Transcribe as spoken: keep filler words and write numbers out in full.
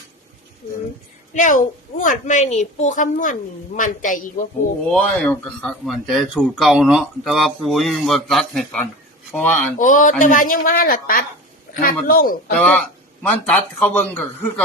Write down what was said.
อืมแล้วงวดใหม่นี่ ปูคำนวณนี่มั่นใจอีกว่าปู โอ้ยมันก็มันใจสูตรเก่าเนาะแต่ว่าปูยังบ่ตัดให้ตันเพราะว่าอัน โอ้แต่ว่ายังว่าละตัดคัดลง แต่ว่ามันตัดเขาเบิ่งก็คือ